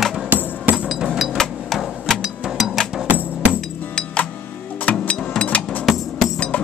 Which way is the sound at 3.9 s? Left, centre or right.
Left.